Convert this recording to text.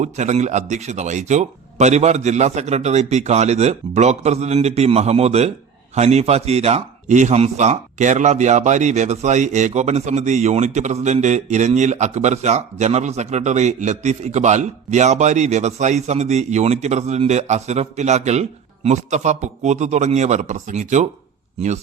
ചടങ്ങിൽ അധ്യക്ഷത വഹിച്ചു. പരിവാർ ജില്ലാ secretary P Khalid, block president P Mahmood, Haneefa Cheera, E Hamza, Kerala വ്യാപാരി വ്യവസായി ഏകോപന സമിതി unit president Iranjil Akbar Shah, general secretary Latheef Iqbal, വ്യാപാരി വ്യവസായി സമിതി യൂണിറ്റ് പ്രസിഡന്റ് അഷ്റഫ് പിലാക്കൽ, മുസ്തഫ പുക്കൂത്ത് തുടങ്ങിയവർ പ്രസംഗിച്ചു. ന്യൂസ്.